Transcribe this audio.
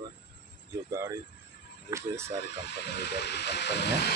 जो गाड़ी सारी कंपनी इधर भी कंपनी है।